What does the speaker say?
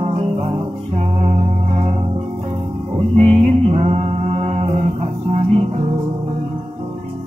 Baksa on·enga ka·saaniko.